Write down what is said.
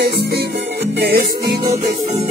Testigo, testigo Jesús.